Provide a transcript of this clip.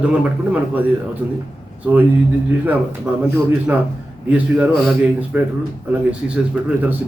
దొంగను పట్టుకుంటే మనకు అది అవుతుంది. సో ఇది చేసిన మంచి వర్క్ చేసిన డిఎస్పీ గారు, అలాగే ఇన్స్పెక్టర్, అలాగే సీసీ ఇన్స్పెక్టర్, ఇతర.